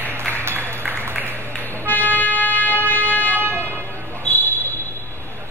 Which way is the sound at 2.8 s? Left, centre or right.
Left.